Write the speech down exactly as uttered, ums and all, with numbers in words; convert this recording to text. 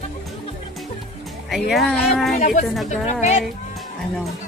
Ayan, ito na guys. Ano?